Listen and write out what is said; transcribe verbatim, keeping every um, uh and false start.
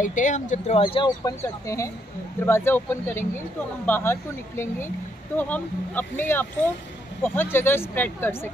है, हम जब दरवाज़ा ओपन करते हैं, दरवाज़ा ओपन करेंगे तो हम बाहर को निकलेंगे तो हम अपने आप को बहुत जगह स्प्रेड कर सकते।